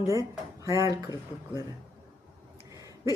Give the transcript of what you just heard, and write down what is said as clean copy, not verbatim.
De hayal kırıklıkları. Ve